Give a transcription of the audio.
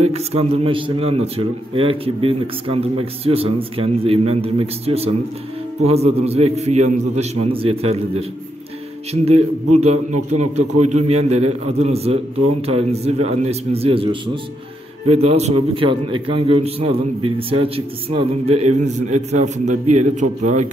Kıskandırma işlemini anlatıyorum. Eğer ki birini kıskandırmak istiyorsanız, kendinize imrendirmek istiyorsanız bu hazırladığımız vekfi yanınızda taşımanız yeterlidir. Şimdi burada nokta nokta koyduğum yerlere adınızı, doğum tarihinizi ve anne isminizi yazıyorsunuz. Ve daha sonra bu kağıdın ekran görüntüsünü alın, bilgisayar çıktısını alın ve evinizin etrafında bir yere toprağa